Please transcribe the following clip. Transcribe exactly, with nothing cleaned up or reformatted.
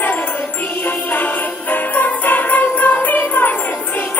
Would be. So stand up, glory, voice and sing.